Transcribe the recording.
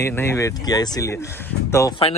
नहीं वेट किया इसीलिए। तो फाइनल।